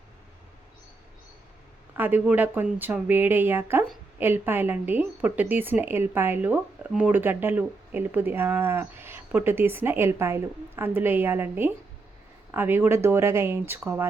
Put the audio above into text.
అది కూడా కొంచెం వేడయ్యాక ఎల్లిపాయలండి, పొట్టు తీసిన ఎల్లిపాయలు 3 గడ్డలు పొట్టు తీసిన ఎల్లిపాయలు అందులో వేయాలండి. అవి కూడా దోరగా వేయించుకోవాలి.